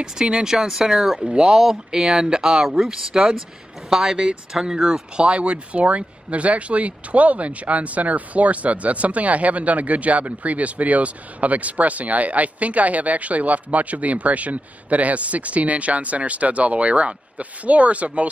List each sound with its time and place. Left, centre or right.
0.0 s speech: right
2.1 s speech: right
2.4 s speech: centre
5.2 s speech: right